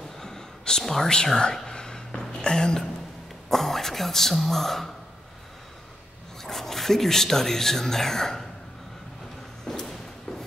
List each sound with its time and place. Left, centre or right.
0.2 s a sound: centre
0.8 s speech: centre
1.1 s a sound: centre
3.4 s speech: centre
6.4 s speech: centre
9.7 s thump: centre